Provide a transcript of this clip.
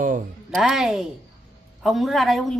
Đây, ông ra đây ông đi.